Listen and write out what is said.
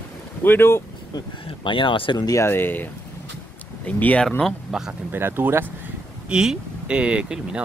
Bueno, mañana va a ser un día de invierno, bajas temperaturas y qué iluminado.